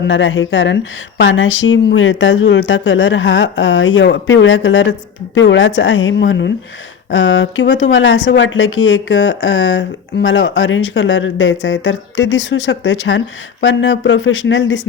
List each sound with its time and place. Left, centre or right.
0.1 s speech: left